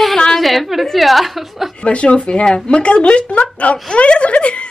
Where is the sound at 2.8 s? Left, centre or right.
Left.